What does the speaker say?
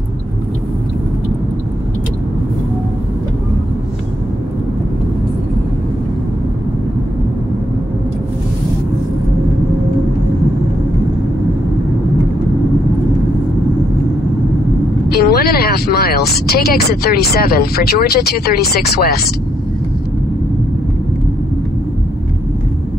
In 1.5 miles, take exit 37 for Georgia 236 West.